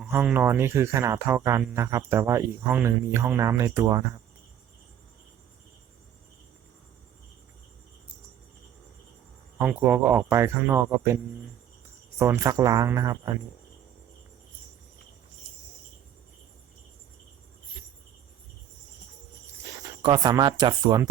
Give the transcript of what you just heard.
ห้องนอนนี่คือขนาดเท่ากันนะครับ แต่ว่าอีกห้องหนึ่งมีห้องน้ำในตัวนะครับ ห้องครัวก็ออกไปข้างนอกก็เป็น โซนซักล้างนะครับ อันนี้ ก็สามารถจัดสวน